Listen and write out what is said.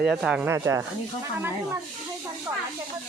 ระยะทางน่าจะ อันนี้เขาทำไหม ให้ฉันก่อนนะแกก็